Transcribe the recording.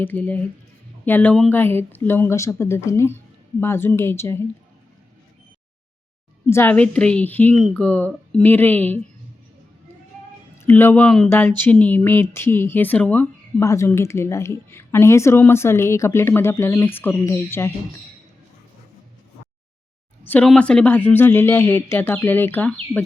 घेतलेले आहेत. या लवंग आहेत, लवंग अशा पद्धतीने भाजून घ्यायचे आहेत. जावेत्री, हिंग, मिरे, लवंग, दालचिनी, मेथी हे सर्व भाजून घेतलेलं आहे आणि हे सर्व मसाले एका प्लेटमध्ये आपल्याला मिक्स करून घ्यायचे आहेत. सर्व मसाले भाजून झालेले आहेत. त्यात आपल्याला एका